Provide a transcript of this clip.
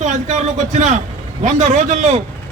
అధికారంలోకి వచ్చిన 100 రోజుల్లో.